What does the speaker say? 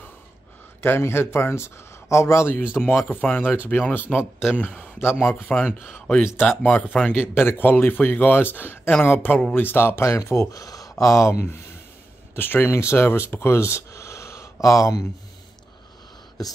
Gaming headphones. I'd rather use the microphone though, to be honest, not them, that microphone. I'll use that microphone, get better quality for you guys, and I'll probably start paying for the streaming service because it's